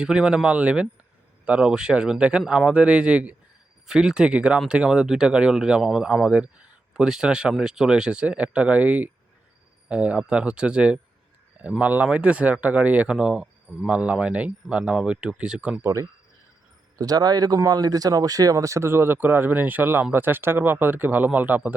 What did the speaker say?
পরিমাণে মাল নেবেন তারা অবশ্যই আসবেন। দেখেন আমাদের এই যে ফিল্ড থেকে, গ্রাম থেকে আমাদের দুইটা গাড়ি অলরেডি আমাদের প্রতিষ্ঠানের সামনে চলে এসেছে। একটা গাড়ি আপনার হচ্ছে যে মাল নামাইতেছে, একটা গাড়ি এখনও মাল নামায় নাই, মাল নামাবো একটু কিছুক্ষণ পরে। তো যারা এরকম মাল নিতে চান অবশ্যই আমাদের সাথে যোগাযোগ করে আসবেন, ইনশাল্লাহ আমরা চেষ্টা করবো আপনাদেরকে ভালো মালটা আপনাদের।